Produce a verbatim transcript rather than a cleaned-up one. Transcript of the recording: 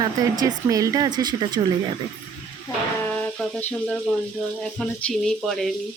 তো এর যে স্মেলটা আছে সেটা চলে যাবে। কত সুন্দর গন্ধ, এখনো চিনি পড়েনি।